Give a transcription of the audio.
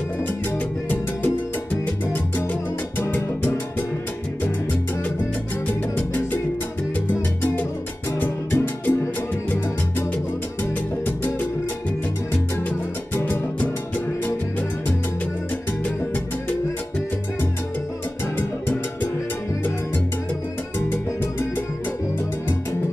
Yo quiero mi coco. Dame, mamita, un besito de coco. Coco, coco, rico está. Pero que dame, dame, dame, dame, dame ahora. Pero que no, pero que no, pero que no.